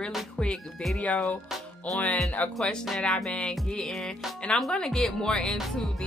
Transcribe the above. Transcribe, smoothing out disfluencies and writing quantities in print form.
Really quick video on a question that I've been getting, and I'm gonna get more into